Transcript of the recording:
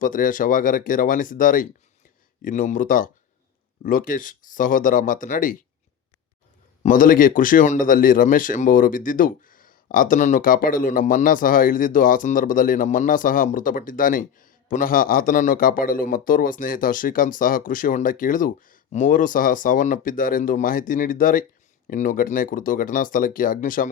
ಆಸ್ಪತ್ರೆಯ ಶವಾಗಾರಕ್ಕೆ ರವಾನಿಸಿದ್ದಾರೆ. ಇನ್ನು ಮೃತ ಲೋಕೇಶ್ ಸಹೋದರ ಮಾತನಾಡಿ, ಮೊದಲಿಗೆ ಕೃಷಿ ಹೊಂಡದಲ್ಲಿ ರಮೇಶ್ ಎಂಬುವರು ಬಿದ್ದಿದ್ದು, ಆತನನ್ನು ಕಾಪಾಡಲು ನಮ್ಮಣ್ಣ ಸಹ ಇಳಿದಿದ್ದು, ಆ ಸಂದರ್ಭದಲ್ಲಿ ನಮ್ಮಣ್ಣ ಸಹ ಮೃತಪಟ್ಟಿದ್ದಾನೆ. ಪುನಃ ಆತನನ್ನು ಕಾಪಾಡಲು ಮತ್ತೋರ್ವ ಸ್ನೇಹಿತ ಶ್ರೀಕಾಂತ್ ಸಹ ಕೃಷಿ ಹೊಂಡಕ್ಕೆ ಇಳಿದು ಮೂವರು ಸಹ ಸಾವನ್ನಪ್ಪಿದ್ದಾರೆಂದು ಮಾಹಿತಿ ನೀಡಿದ್ದಾರೆ. ಇನ್ನು ಘಟನೆ ಕುರಿತು ಘಟನಾ ಸ್ಥಳಕ್ಕೆ ಅಗ್ನಿಶಾಮಕ.